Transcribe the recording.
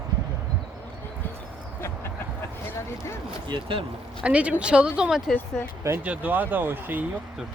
Helal yeter mi? Yeter mi? Anneciğim, çalı domatesi. Bence doğada o şeyin yoktur.